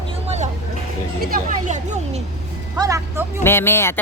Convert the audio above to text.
ยืมมาหรอ มีแต่ฮอยเลือดยุงนี่ เขาลักตบยุง แม่แม่